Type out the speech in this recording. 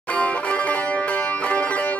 (no speech)